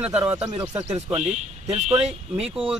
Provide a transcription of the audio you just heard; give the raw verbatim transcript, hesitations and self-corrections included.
తర్వాత మీరు ఒకసారి తెలుసుకోండి. తెలుసుకొని మీకు.